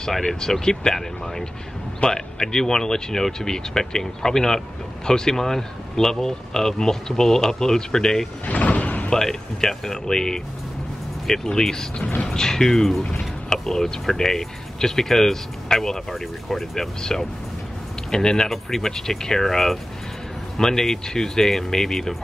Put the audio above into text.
Excited, so keep that in mind. But I do want to let you know to be expecting probably not the Pocemon level of multiple uploads per day, but definitely at least 2 uploads per day, just because I will have already recorded them. So, and then that'll pretty much take care of Monday, Tuesday, and maybe even